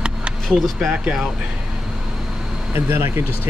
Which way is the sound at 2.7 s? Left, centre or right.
Right.